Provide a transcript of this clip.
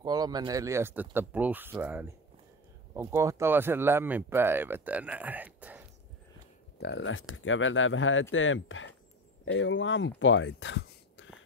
3-4 astetta plussaa, eli on kohtalaisen lämmin päivä tänään. Että tällaista kävellään vähän eteenpäin. Ei ole lampaita.